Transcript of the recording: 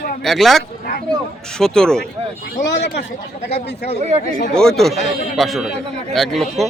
1 লাখ 17। ওই তো 500 টাকা, 1 লক্ষ।